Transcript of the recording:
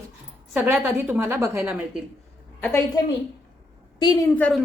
सगळ्यात आधी तुम्हाला बघायला मिळतील. आता इथे मी 3 इंच रुंदी.